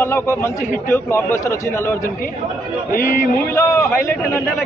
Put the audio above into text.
వల్ల ఒక మంచి హిట్ బ్లాక్ బస్టర్ వచ్చింది అల్లు అర్జున్ కి. ఈ మూవీలో హైలైట్ ఏంటంటే.